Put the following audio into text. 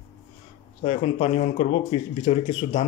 তো এখন পানি অন করব, ভিতরে কিছু ধান।